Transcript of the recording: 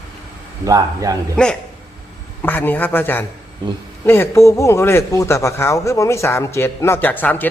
ล่างอย่างเดียว แน่ บาดนี้ครับอาจารย์ เลขปู่พุ่มกับเลขปู่ตาปะขาวคือบ่มี 37 นอกจาก 37